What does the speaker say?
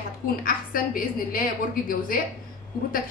هتكون أحسن بإذن الله يا برج الجوزاء. كروتك.